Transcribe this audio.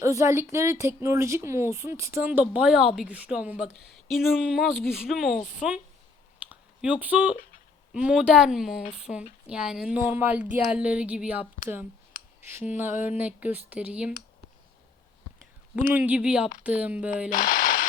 Özellikleri teknolojik mi olsun? Titan'ı da bayağı bir güçlü ama bak inanılmaz güçlü mü olsun? Yoksa modern mi olsun? Yani normal diğerleri gibi yaptığım. Şununla örnek göstereyim. Bunun gibi yaptığım böyle.